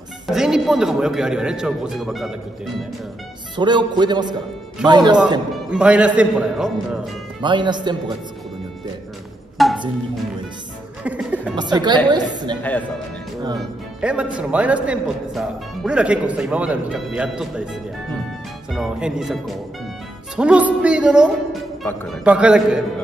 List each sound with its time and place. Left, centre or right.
0.3 s a man's voice: centre
3.5 s a man's voice: centre
5.7 s a man's voice: centre
7.4 s a man's voice: centre
9.6 s music: centre
11.1 s a man's voice: centre
11.5 s a man's voice: centre
13.6 s a man's voice: centre
18.7 s a man's voice: centre